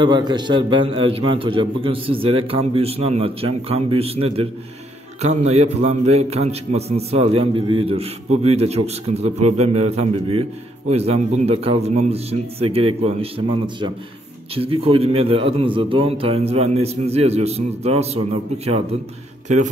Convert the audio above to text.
Merhaba arkadaşlar, ben Ercüment Hoca. Bugün sizlere kan büyüsünü anlatacağım. Kan büyüsü nedir? Kanla yapılan ve kan çıkmasını sağlayan bir büyüdür. Bu büyü de çok sıkıntılı, problem yaratan bir büyü. O yüzden bunu da kaldırmamız için size gerekli olan işlemi anlatacağım. Çizgi koyduğum yere adınızı, doğum tarihinizi ve anne isminizi yazıyorsunuz. Daha sonra bu kağıdın telefon